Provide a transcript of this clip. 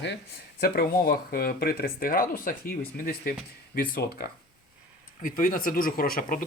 Це при умовах при 30 градусах і 80%. Відповідно, це дуже хороша продуктивність.